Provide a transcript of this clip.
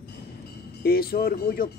Es orgullo.